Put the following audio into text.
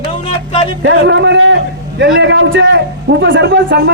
त्याचप्रमाणे गावचे उपसरपंच सन्मान.